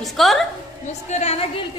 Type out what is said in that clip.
मुस्कुराना। मुस्कुराना गिलटी।